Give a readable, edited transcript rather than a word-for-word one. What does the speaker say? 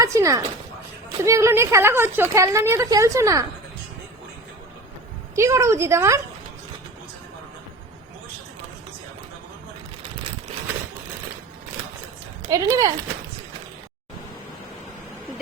পাচ্ছি না। তুমি এগুলো নিয়ে খেলা করছো, খেলনা নিয়ে তো খেলছো না। কি করা উচিত আমার? এটা নিবে?